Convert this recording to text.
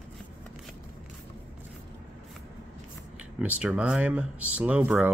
Mr. Mime, Slowbro,